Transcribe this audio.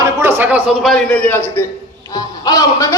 కూడా సకల సదుపాయాలు ఇన్నే చేయాల్సిందే. అలా ఉండగా.